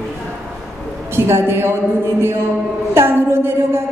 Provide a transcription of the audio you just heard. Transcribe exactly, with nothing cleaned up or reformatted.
비가 되어 눈이 되어 땅으로 내려가.